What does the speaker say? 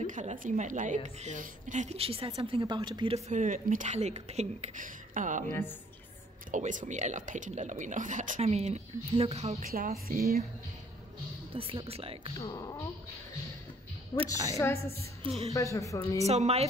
Colors you might like. Yes, yes. And I think she said something about a beautiful metallic pink. Yes. Always for me, I love patent leather, we know that. I mean, look how classy this looks like. Aww. Which size is better for me? So my